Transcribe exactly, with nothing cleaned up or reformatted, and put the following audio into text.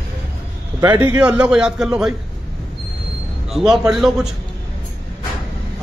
बैठी गई, अल्लाह को याद कर लो भाई, दुआ पढ़ लो कुछ।